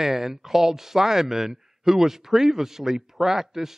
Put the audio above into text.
Man called Simon, who was previously practiced